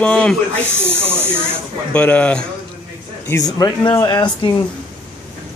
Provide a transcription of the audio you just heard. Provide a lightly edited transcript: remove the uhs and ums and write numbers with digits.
But he's right now asking.